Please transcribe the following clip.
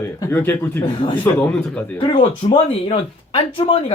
이건 개꿀팁. 있어도 없는 척하세요. 그리고 주머니 이런 안주머니.